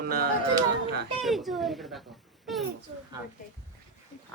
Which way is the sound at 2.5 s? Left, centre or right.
Centre.